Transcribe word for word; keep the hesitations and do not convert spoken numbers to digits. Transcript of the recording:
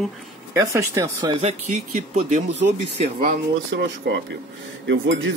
Essas tensões aqui que podemos observar no osciloscópio. Eu vou dizer.